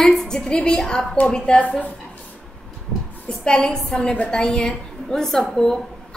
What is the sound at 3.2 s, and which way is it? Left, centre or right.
A woman's voice, centre.